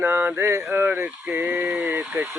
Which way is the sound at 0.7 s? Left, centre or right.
Right.